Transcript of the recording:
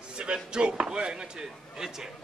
Sɛbɛn jo. Ouais, n ka cɛ. E cɛ.